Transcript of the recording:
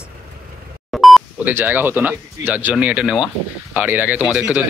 ওদের জায়গা হতো না, যার জন্য এটা নেওয়া। আর এর আগে তোমাদেরকে তো